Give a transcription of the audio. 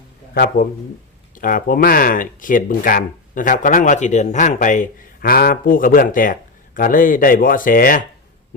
ครับผมมาเขตบึงกาฬนะครับกำลังว่าที่เดินทางไปหาปู่กระเบื้องแตกก็เลยได้เบาะแส